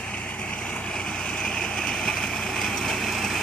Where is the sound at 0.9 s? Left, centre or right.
Centre.